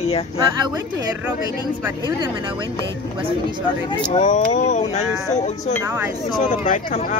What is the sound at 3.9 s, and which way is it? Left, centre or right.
Speech, left.